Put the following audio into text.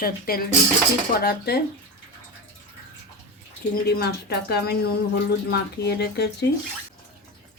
তেল দিচ্ছি কড়াতে। চিংড়ি মাছটাকে আমি নুন হলুদ মাখিয়ে রেখেছি।